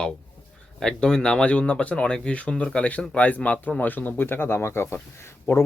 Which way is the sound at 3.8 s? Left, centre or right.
Left.